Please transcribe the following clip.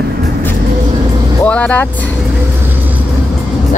All of that.